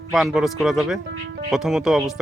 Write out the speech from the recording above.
পান বরজ করা যাবে। প্রথমত অবস্থা।